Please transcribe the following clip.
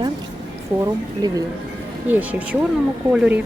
Форум Львів. Є ще в чорному кольорі.